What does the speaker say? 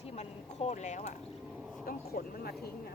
ที่มันโค่นแล้วอ่ะ ต้องขนมันมาทิ้งอ่ะ